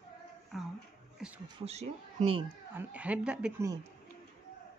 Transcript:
اهو أسود فوشيا 2، هنبدأ باتنين.